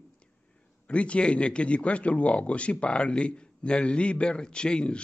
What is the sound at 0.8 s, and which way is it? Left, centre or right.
A man's voice, left.